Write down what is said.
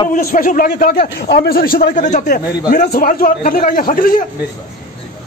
मुझे स्पेशल बुला के कहा कि आप मेरे से रिश्तेदारी करना चाहते हैं, मेरा सवाल जवाब करने का ये हक नहीं है। मेरी बात।